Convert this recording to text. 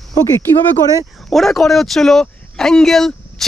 ওকে, কিভাবে করে? ওরা করে হচ্ছিল অ্যাঙ্গেল।